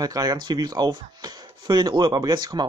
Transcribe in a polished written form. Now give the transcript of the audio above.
Halt gerade ganz viele Videos auf für den Urlaub. Aber jetzt kommen.